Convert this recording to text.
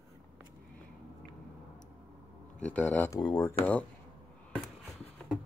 Get that after we work out.